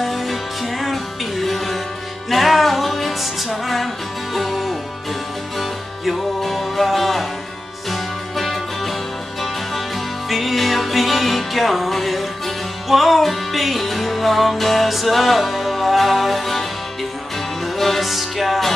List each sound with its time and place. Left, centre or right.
0.0 s music: centre
10.3 s music: centre
17.7 s music: centre